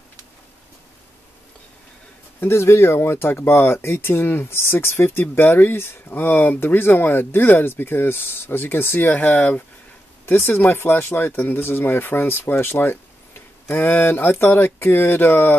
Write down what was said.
In this video I want to talk about 18650 batteries. The reason I want to do that is because, as you can see, I have, this is my flashlight and this is my friend's flashlight, and I thought I could